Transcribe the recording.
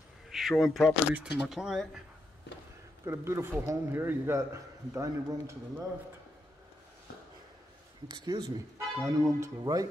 Showing properties to my client. Got a beautiful home here. You got a dining room to the left. Excuse me, dining room to the right.